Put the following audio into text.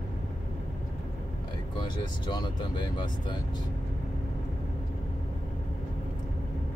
Aí congestiona também bastante.